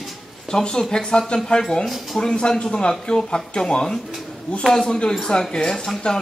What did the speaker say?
점수 104.80 구름산 초등학교 박경원 우수한 성적을 입상함께 상장을.